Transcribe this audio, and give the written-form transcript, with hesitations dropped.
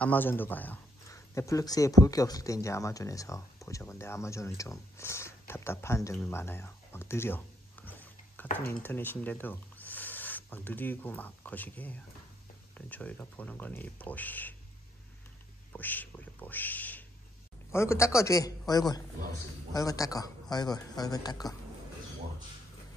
아마존도 봐요. 넷플릭스에 볼 게 없을 때 이제 아마존에서 보죠. 근데 아마존은 좀 답답한 점이 많아요. 막 느려. 같은 인터넷인데도 막 느리고 막 거시기해요. 저희가 보는 거는 이 보시. 보시, 보시, 보시. 얼굴 닦아줘. 얼굴. 얼굴 닦아. 얼굴 닦아.